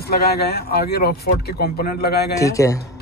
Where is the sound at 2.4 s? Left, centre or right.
Centre.